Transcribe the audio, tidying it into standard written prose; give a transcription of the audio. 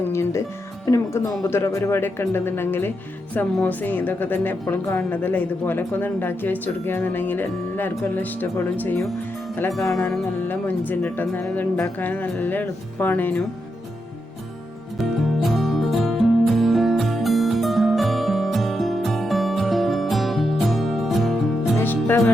ഭംഗിയുണ്ട്. അപ്പം നമുക്ക് നോമ്പ് തുറ പരിപാടിയൊക്കെ ഉണ്ടെന്നുണ്ടെങ്കിൽ സമോസയും ഇതൊക്കെ തന്നെ എപ്പോഴും കാണുന്നതല്ലേ. ഇതുപോലൊക്കെ ഒന്ന് ഉണ്ടാക്കി വെച്ച് കൊടുക്കുകയാണെന്നുണ്ടെങ്കിൽ എല്ലാവർക്കും എല്ലാം ഇഷ്ടപ്പെടും ചെയ്യും. നല്ല കാണാനും നല്ല മൊഞ്ചുണ്ട് കേട്ടോ. എന്നാലും ഇത് ഉണ്ടാക്കാനും നല്ല എളുപ്പമാണേനും. ഇഷ്ടം.